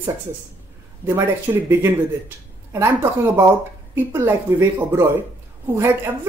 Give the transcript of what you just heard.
Success. They might actually begin with it. And I'm talking about people like Vivek Oberoi, who had every